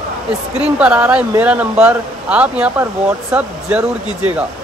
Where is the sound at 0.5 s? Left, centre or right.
Centre.